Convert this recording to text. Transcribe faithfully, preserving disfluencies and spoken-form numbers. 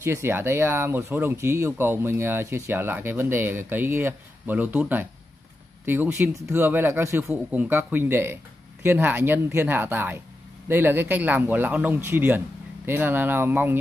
Chia sẻ thấy một số đồng chí yêu cầu mình chia sẻ lại cái vấn đề cái cấy Bluetooth này. Thì cũng xin thưa với lại các sư phụ cùng các huynh đệ, thiên hạ nhân thiên hạ tài. Đây là cái cách làm của lão nông Chi Điền. Thế là, là, là mong.